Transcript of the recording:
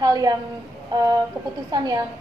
Hal yang keputusan yang